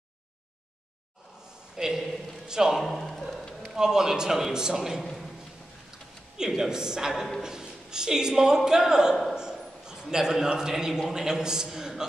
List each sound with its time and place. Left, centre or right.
1.8 s speech: centre
2.8 s a sound: centre
3.7 s a man's voice: centre
6.3 s a man's voice: centre